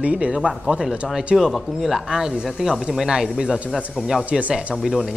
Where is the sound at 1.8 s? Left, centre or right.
Centre.